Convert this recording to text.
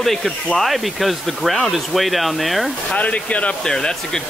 They could fly because the ground is way down there. How did it get up there? That's a good